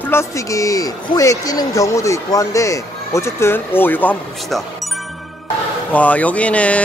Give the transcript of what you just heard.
플라스틱이 코에 끼는 경우도 있고 한데 어쨌든 오, 이거 한번 봅시다. 와, 여기는.